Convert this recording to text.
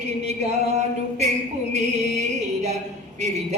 గాను పెంపు మీద వివిధ.